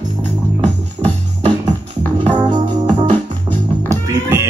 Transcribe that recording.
BPM.